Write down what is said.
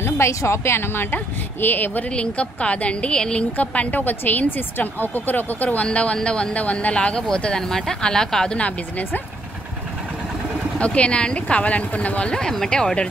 By షాపే అనమాట. ఎవరి link up కాదండి. లింకప్ అంటే ఒక చైన్ సిస్టమ్, ఒక్కొక్కరు ఒక్కొక్కరు 100 100 100 100 లాగా పోతుంది అనమాట. అలా కాదు నా బిజినెస్. ఓకేనా అండి? కావాలనుకున్న వాళ్ళు ఎమ్మటే ఆర్డర్.